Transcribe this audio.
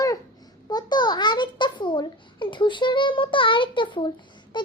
মতো আরেকটা ফুল, ধূসরের মতো আরেকটা ফুল। তাই।